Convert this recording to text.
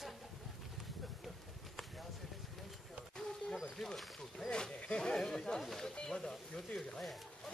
なんか随分早いね。まだ予定より早い。